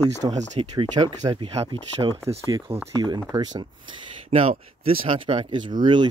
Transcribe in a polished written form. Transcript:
Please don't hesitate to reach out because I'd be happy to show this vehicle to you in person. Now, this hatchback is really